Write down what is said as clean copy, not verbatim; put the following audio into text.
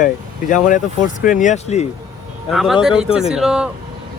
তুই যে আমার এত ফোর্স করে নিয়ে আসলি, এখন তো নৌকায় উঠতে আমাদের ইচ্ছে ছিল। পারলি না।